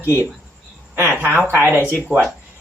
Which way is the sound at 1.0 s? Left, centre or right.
Right.